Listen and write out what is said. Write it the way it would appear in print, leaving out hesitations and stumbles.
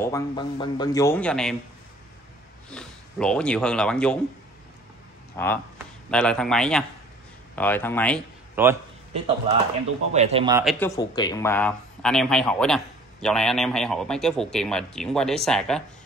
Bán vốn cho anh em, lỗ nhiều hơn là bán vốn. Đó, đây là thang máy nha. Rồi thang máy. Rồi tiếp tục là em tôi có về thêm ít cái phụ kiện mà anh em hay hỏi nè. Dạo này anh em hay hỏi mấy cái phụ kiện mà chuyển qua đế sạc á.